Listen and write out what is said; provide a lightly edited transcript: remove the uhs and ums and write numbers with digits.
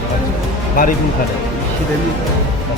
আচ্ছা, বাড়ি কোনখানে?